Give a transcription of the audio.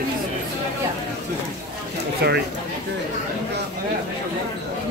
Sorry.